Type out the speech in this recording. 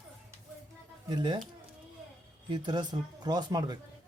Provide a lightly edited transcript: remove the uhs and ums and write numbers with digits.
ಇಲ್ಲಿ ಈ ಥರ ಸ್ವಲ್ಪ ಕ್ರಾಸ್ ಮಾಡಬೇಕು.